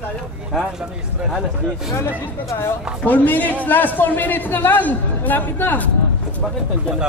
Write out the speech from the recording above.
Ha? Alas 10. 4 minutes, last 4 minutes na lang. Malapit na. Bakit nandiyan?